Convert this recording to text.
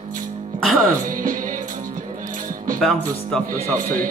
I'm bound to stuff this up too.